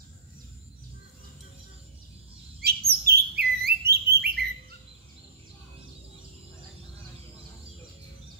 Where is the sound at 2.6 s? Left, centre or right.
Right.